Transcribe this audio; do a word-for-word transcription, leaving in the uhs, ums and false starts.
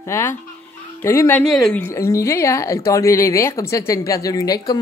Hein? T'as vu, mamie, elle a eu une idée, hein? Elle t'a enlevé les verres, comme ça, t'as une paire de lunettes comme